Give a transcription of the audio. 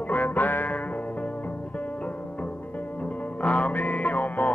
I'll be your.